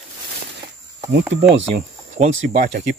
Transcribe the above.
Muito bonzinho. Quando se bate aqui,